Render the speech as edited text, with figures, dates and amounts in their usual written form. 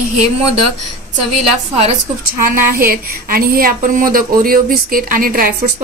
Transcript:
हे मोदक चवीला फारच खूप छान आहेत आणि हे आपण मोदक ओरिओ बिस्किट आणि ड्रायफ्रुट्स.